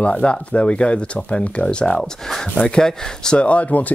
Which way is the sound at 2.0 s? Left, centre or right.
Centre.